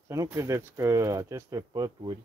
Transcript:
Să nu credeți că aceste pături